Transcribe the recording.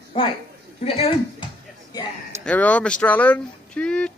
Right, we get going? Yeah. Here we are, Mr. Allen.